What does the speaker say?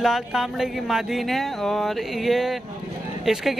लाल तांबड़े की मादीन है। और ये इसके।